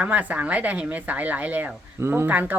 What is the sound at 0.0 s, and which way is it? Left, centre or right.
Speech, centre.